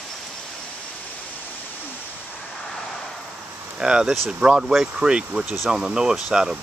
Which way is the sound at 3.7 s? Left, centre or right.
Centre.